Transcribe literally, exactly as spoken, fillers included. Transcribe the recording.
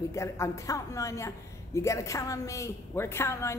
We got. I'm counting on you. You got to count on me. We're counting on